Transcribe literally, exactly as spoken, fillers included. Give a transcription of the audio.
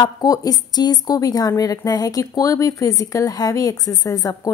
आपको इस चीज़ को भी ध्यान में रखना है कि कोई भी physical heavy exercise आपको।